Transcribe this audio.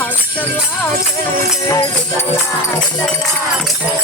Vitthala Jaya Jaya.